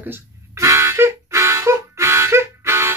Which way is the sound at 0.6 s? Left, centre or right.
Right.